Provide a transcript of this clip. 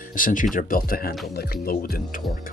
Essentially, they're built to handle like load and torque.